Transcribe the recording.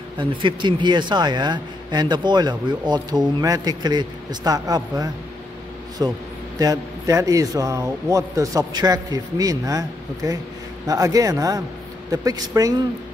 and 15 psi, and the boiler will automatically start up. So that is what the subtractive mean. Okay. Now again, the big spring.